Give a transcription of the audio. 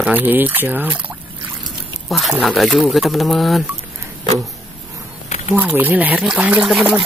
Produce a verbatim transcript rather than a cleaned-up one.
Warna hijau. Wah, naga juga teman-teman. Tuh. Wow, ini lehernya panjang teman-teman.